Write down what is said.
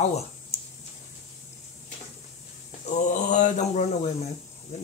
Oh, don't run away, man.